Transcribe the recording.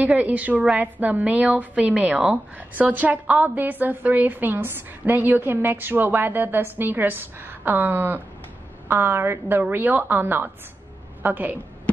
It should write the male, female. So check all these three things, then you can make sure whether the sneakers are the real or not. Okay.